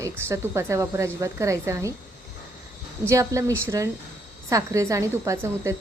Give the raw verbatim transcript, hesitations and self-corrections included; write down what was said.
Extra तुपाचा वापर अजिबात करायचा नाही. जे आपलं मिश्रण साखरेचं आणि तुपाचं होतं.